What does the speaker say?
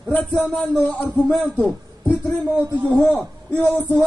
Раціонального аргументу підтримувати його і голосувати.